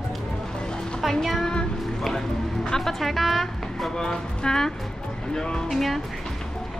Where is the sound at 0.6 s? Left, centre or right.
Centre.